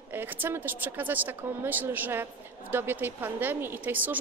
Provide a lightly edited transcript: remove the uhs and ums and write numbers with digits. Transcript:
Chcemy też przekazać taką myśl, że w dobie tej pandemii i tej służby